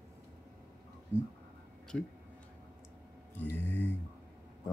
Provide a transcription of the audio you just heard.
¿Mm? Sí. Bien.